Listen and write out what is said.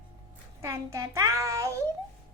Tan tan.